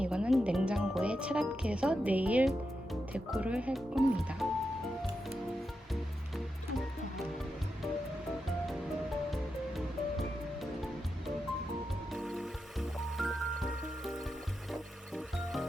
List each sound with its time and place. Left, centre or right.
0.0 s music: centre
3.1 s speech: centre
12.1 s music: centre